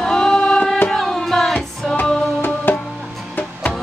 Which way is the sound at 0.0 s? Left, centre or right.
Centre.